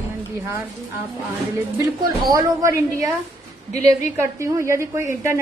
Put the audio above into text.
बिहार आप बिल्कुल all over India delivery करती हूँ। यदि कोई इंटरनेट।